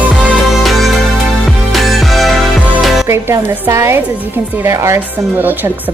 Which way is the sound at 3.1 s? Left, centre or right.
Right.